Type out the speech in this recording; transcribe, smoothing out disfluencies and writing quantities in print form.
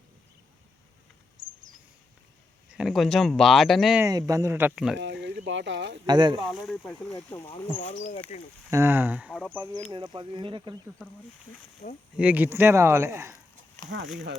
కానీ కొంచెం బాటనే ఇబ్బంది ఉండేటట్టున్నది. ఇది బాట. అదే. ఆల్రెడీ పైసలు కట్టినాం, వాడు కూడా కట్టిండు. ఆడో 10,000, నేను 10,000. మీరు ఎక్కడి నుంచి వస్తారు మరి? ఇక గిట్నే రావాలి. అది కాదు.